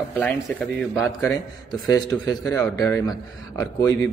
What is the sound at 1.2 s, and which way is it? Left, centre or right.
A man's voice, centre.